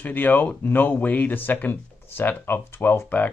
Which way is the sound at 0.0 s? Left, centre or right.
Left.